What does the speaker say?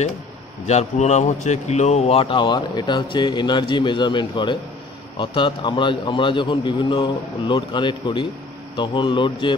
যার পুরো নাম হচ্ছে kilo watt hour. এটা হচ্ছে এনার্জি মেজারমেন্ট করে। অর্থাৎ আমরা যখন বিভিন্ন লোড কানেক্ট করি তখন লোড যে